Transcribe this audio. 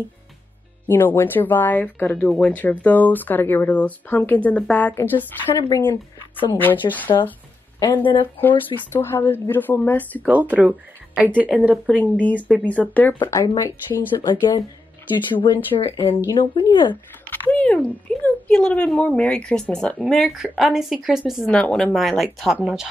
You know, winter vibe. Gotta do a winter of those. Gotta get rid of those pumpkins in the back and just kind of bring in some winter stuff. And then of course we still have this beautiful mess to go through. I did end up putting these babies up there, but I might change them again due to winter. And you know, we need to, you know, be a little bit more Merry Christmas. Honestly, Christmas is not one of my like top-notch